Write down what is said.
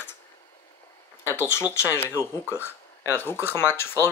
En tot slot zijn ze heel hoekig. En dat hoekige maakt ze vooral